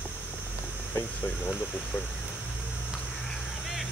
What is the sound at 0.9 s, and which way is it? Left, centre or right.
Speech, left.